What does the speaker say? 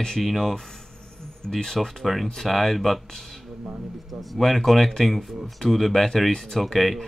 Machine of the software inside, but when connecting to the batteries it's okay.